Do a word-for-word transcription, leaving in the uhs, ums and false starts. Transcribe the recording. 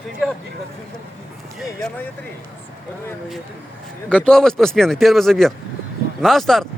Ні, я на ядрі. Готовы, спортсмены? Первый забег. На старт.